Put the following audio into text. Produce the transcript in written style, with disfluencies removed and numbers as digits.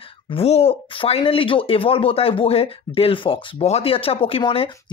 वो फाइनली जो इवॉल्व होता है वो है डेलफॉक्स। बहुत ही अच्छा पोकेमॉन है।